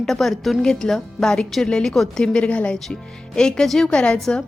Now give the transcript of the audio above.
परतून घेतलं, बारीक चिरलेली कोथिंबीर घालायची, एकजीव करायचं.